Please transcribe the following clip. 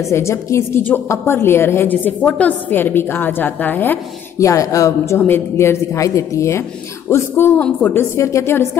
है, जबकि इसकी जो अपर लेयर है जिसे फोटोस्फीयर भी कहा जाता है या जो हमें लेयर दिखाई देती है उसको हम फोटोस्फीयर कहते हैं, और इसका